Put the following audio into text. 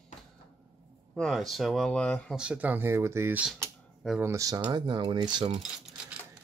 Right, so I'll sit down here with these over on the side. Now we need some